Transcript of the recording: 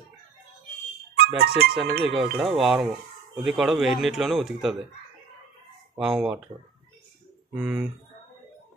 Bedsheets అనేది ఇగో ఇక్కడ వారము, ఇది కూడా వేడి నీటిలోనే ఉతుకుతుంది, వాము వాటర్.